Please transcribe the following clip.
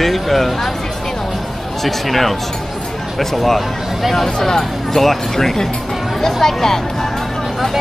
Big, 16 ounce. 16 ounce. That's a lot. Yeah, that's a lot. It's a lot to drink. Just like that.